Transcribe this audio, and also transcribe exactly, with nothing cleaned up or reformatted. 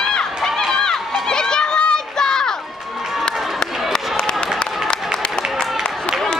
Pick your legs up!